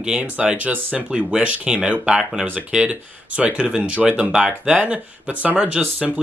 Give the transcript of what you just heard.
Games that I just simply wish came out back when I was a kid so I could have enjoyed them back then, but some are just simply